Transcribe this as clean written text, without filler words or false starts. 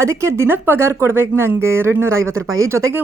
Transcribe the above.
ಅದಕ್ಕೆ ದಿನದ ಪಗಾರ ಕೊಡ್ಬೇಕು ನಂಗೆ 250 ರೂಪಾಯಿ. ಜೊತೆಗೆ.